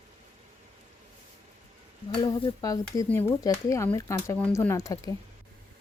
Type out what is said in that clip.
ভালোভাবে পাক দিয়ে নেব যাতে আমের কাঁচা গন্ধ না থাকে।